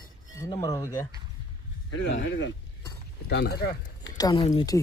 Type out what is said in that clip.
2 নম্বর হবে কে? টানা। টানার মিটি।